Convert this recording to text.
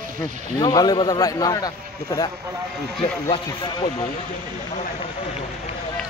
I'm in Bole Bazar right now. Look at that. We watching football, bro.